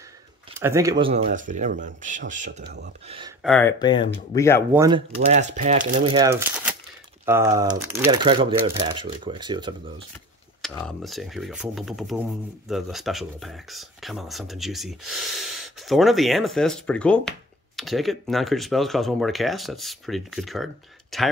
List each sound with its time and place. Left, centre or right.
0.6 s speech: centre; by 2.9 s right
3.1 s speech: centre
3.4 s speech: centre
4.7 s speech: centre
10.8 s speech: centre